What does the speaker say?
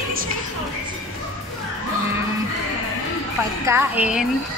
Pagkain.